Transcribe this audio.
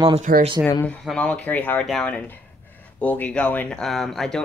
Mom's purse, and then my mom will carry Howard down, and we'll get going. I don't.